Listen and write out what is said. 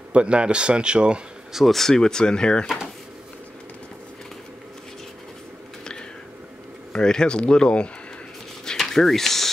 but not essential. So let's see what's in here. All right, it has a little, very